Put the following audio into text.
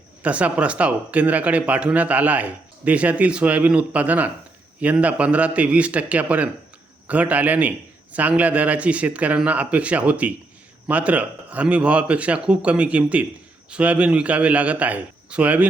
तसा प्रस्ताव केंद्राकडे पाठविण्यात आला आहे. देशातील सोयाबीन उत्पादनात यंदा 15 ते 20 टक्क्यापर्यंत घट आल्याने चांगल्या दराची शेतकऱ्यांना अपेक्षा होती. मात्र हमीभावापेक्षा खूप कमी किमतीत सोयाबीन विकावे लागत आहे. सोयाबीन.